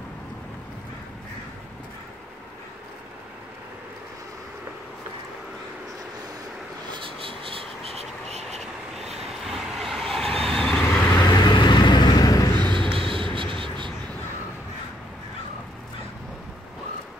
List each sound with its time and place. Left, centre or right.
8.5 s vehicle: centre
11.2 s vehicle: left
12.7 s a sound: right